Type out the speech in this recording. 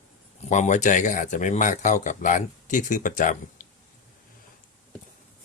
ความไว้ใจก็อาจจะไม่มากเท่ากับร้านที่ซื้อประจำ